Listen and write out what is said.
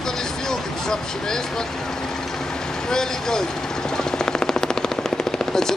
Than his fuel consumption is, but really good. It's